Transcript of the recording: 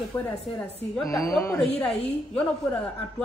Se puede hacer así. Yo puedo ir ahí, yo no puedo actuar.